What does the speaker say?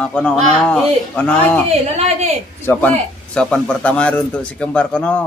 Kono, kono, kono. Suapan pertama untuk si kembar kono.